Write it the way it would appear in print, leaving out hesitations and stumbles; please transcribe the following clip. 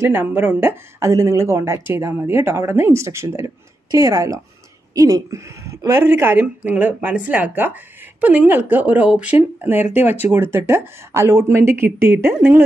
നമ്പറുണ്ട്, അതിൽ നിങ്ങൾ കോൺടാക്ട് ചെയ്താൽ മതി കേട്ടോ. അവിടെ നിന്ന് ഇൻസ്ട്രക്ഷൻ തരും. ക്ലിയർ ആയല്ലോ? ഇനി വേറൊരു കാര്യം നിങ്ങൾ മനസ്സിലാക്കുക. ഇപ്പോൾ നിങ്ങൾക്ക് ഒരു ഓപ്ഷൻ നേരത്തെ വച്ച് കൊടുത്തിട്ട് അലോട്ട്മെൻറ്റ് കിട്ടിയിട്ട് നിങ്ങൾ